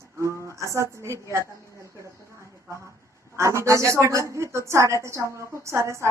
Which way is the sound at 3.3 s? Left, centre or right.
Right.